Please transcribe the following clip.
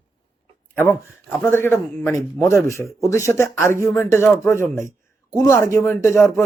এবং আপনাদেরকে একটা মানে মজার বিষয়, ওদের সাথে আর্গুমেন্টে যাওয়ার প্রয়োজন নাই, কোনো আর্গুমেন্টে যাওয়ার।